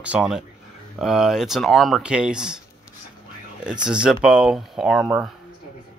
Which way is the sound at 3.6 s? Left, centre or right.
Centre.